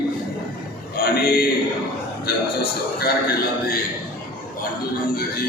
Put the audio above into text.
आणि ज्यांचा सत्कार केला ते पांडुरंगजी.